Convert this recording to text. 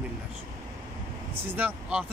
Sizdən artıq.